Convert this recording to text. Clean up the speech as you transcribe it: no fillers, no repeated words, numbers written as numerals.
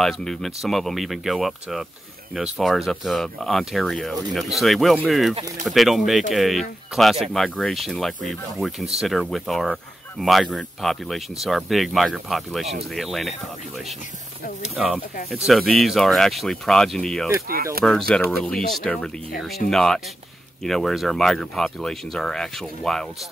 Movements. Some of them even go up to, as far as up to Ontario, so they will move, but they don't make a classic migration like we would consider with our migrant population. So our big migrant population is the Atlantic population. And so these are actually progeny of birds that are released over the years, not, whereas our migrant populations are actual wild.